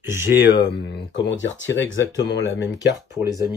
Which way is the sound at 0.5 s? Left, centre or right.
Left.